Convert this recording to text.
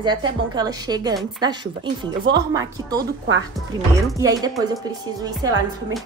É até bom que ela chega antes da chuva. Enfim, eu vou arrumar aqui todo o quarto primeiro. E aí depois eu preciso ir, sei lá, no supermercado.